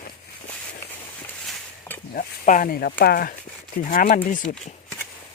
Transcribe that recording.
นี่ละป่านี่ละป่าที่หามันที่สุด